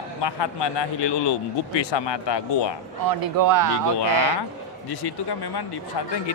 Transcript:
Mahat Manahilil Ulum, Gupi Samata, Goa. Oh, di Goa. Di Goa. Di situ kan memang di pesantren.